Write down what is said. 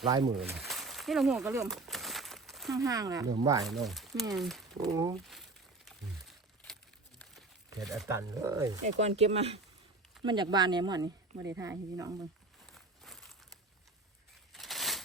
หลายมื้อเลย นี่เราโง่ก็เริ่มห่างๆแล้ว เริ่มไหวเนาะ แม่น โอ้เผ็ดอตันเลย ไอ้ก่อนเก็บมา มันอยากบานเนี่ยหมอนนี่บ่ได้ถ่ายให้พี่น้องเบิ่ง